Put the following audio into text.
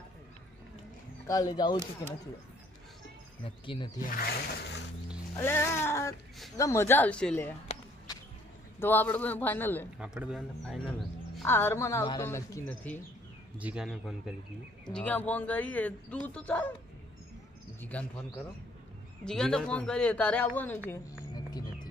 કાલે જવું છે કે નથી? નક્કી નથી અમારે. અલે તો મજા આવશે લે. તો આપણે ફાઇનલ. આપણે બેન ફાઇનલ. આ હરમન આવતો. મારે નક્કી નથી. જીગાને ફોન કરી દઈએ. જીગા ફોન કરીએ, તું તો ચાલ. જીગાને ફોન કરો. જીગા તો ફોન કરીએ, તારે આવવાનું છે? નક્કી નથી.